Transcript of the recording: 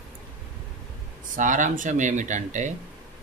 సారాంశమేమిటంటే.